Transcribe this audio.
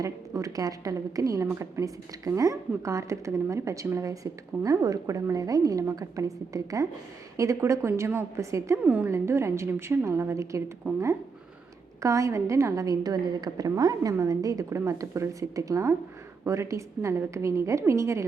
ஒரு கேரட் அளவுக்கு நீளமாக கட் பண்ணி சேர்த்துருக்கேங்க. உங்கள் காரத்துக்கு தகுந்த மாதிரி பச்சை மிளகாய் சேர்த்துக்கோங்க. ஒரு குடமிளகாய் நீளமாக கட் பண்ணி சேர்த்துருக்கேன். இது கூட கொஞ்சமாக உப்பு சேர்த்து 3லேருந்து ஒரு 5 நிமிஷம் நல்லா வதக்கி எடுத்துக்கோங்க. காய் வந்து நல்லா வெந்து வந்ததுக்கப்புறமா நம்ம வந்து இது கூட மற்ற பொருள் சேர்த்துக்கலாம். ஒரு டீஸ்பூன் அளவுக்கு வினிகர்.